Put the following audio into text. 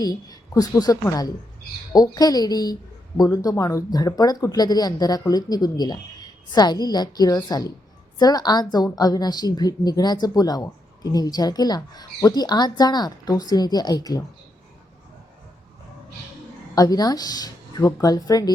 खुसफुसत म्हणाली. Okay lady, बोलून तो माणूस धडपडत कुठल्या तरी अंधाऱ्या खोलीत निघून गेला. सायलीला किळस आली. सरळ आत जाऊन अविनाशशी भेट निघण्याचं बोलावं, तिने विचार केला व ती आत जाणार तोच तिने ते ऐकलं. Avinash, your girlfriend.